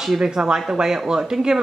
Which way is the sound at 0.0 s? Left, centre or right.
Centre.